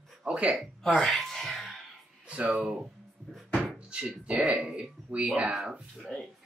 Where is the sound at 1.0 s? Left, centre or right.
Centre.